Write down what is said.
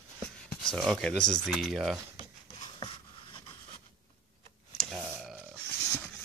So, okay, this is the